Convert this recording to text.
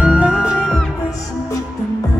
나 말고 관심 없던.